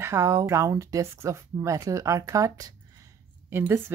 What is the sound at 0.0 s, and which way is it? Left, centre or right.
A woman's voice, right.